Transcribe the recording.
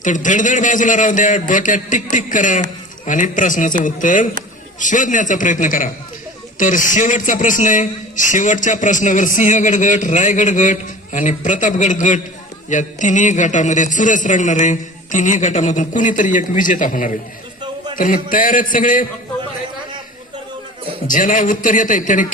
तर धडधड बाजूला राहू द्या, डोक्यात टिक टिक करा आणि प्रश्नाचं उत्तर शोधण्याचा प्रयत्न करा. तर शेवटचा प्रश्न आहे. शेवटच्या प्रश्नावर सिंहगड गट, रायगड गट आणि प्रतापगड गट या तिन्ही गटामध्ये चुरस रंगणार आहे. तिन्ही गटामधून कोणीतरी एक विजेता होणार आहे. तर मग तयार आहेत सगळे? ज्याला उत्तर येत आहे त्याने.